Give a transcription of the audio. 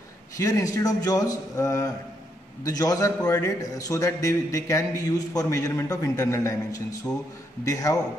Here instead of jaws, the jaws are provided so that they can be used for measurement of internal dimensions. So they have